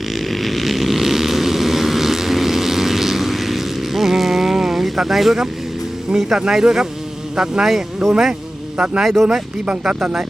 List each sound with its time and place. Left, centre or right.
0.3 s vehicle: centre
6.1 s speech: centre
9.0 s speech: centre
9.2 s speech: centre